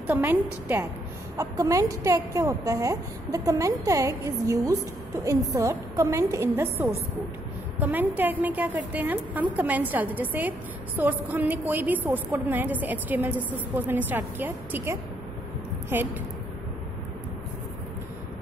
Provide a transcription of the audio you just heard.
Comment tag. अब comment tag क्या होता है? The comment tag is used to insert comment in the source code. Comment tag में क्या करते हैं हम कमेंट्स डालते हैं। जैसे सोर्स को हमने कोई भी सोर्स कोड बनाया, जैसे HTML, जैसे सपोज मैंने स्टार्ट किया, ठीक है, हेड।